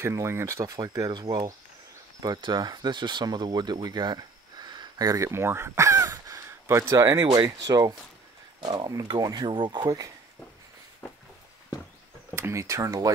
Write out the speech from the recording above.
Kindling and stuff like that as well. But that's just some of the wood that we got. I got to get more. But anyway, so I'm going to go in here real quick. Let me turn the light.